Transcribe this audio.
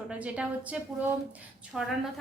যেটা হচ্ছে পুরো ছড়ানো।